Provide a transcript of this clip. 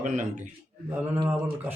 বাবার নাম কি? বাবার নাম আবুল।